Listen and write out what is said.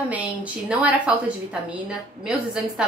Não era falta de vitamina, meus exames estavam